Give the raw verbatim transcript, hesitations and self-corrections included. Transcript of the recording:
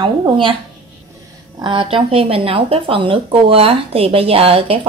Nấu luôn nha. À, trong khi mình nấu cái phần nước cua thì bây giờ cái